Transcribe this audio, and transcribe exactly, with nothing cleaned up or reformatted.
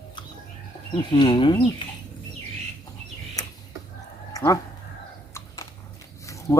อื้อหือ อ่ะ